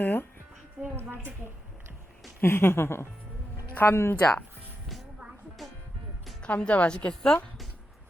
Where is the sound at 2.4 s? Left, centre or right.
Left.